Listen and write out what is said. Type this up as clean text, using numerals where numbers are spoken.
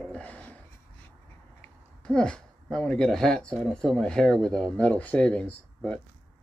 Huh. I want to get a hat so I don't fill my hair with metal shavings, but